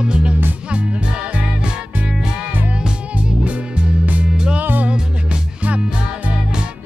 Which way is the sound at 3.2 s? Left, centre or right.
Right.